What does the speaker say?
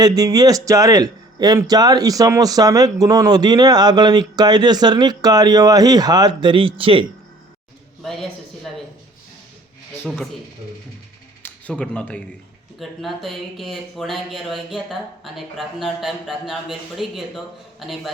દિવ્યેશ ચારેલ એમ ચાર ઈસમો સામે ગુનો નોંધીને આગળની કાયદેસરની કાર્યવાહી હાથ ધરી છે. બારિયા સુશીલાબેન. શું ઘટના થઈ હતી? ઘટના તો એવી કે 10:45 વાગ્યા હતા અને પ્રાર્થના ટાઈમ પ્રાર્થના બેલ પડી ગયો હતો અને.